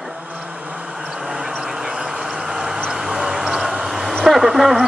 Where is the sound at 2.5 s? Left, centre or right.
Centre.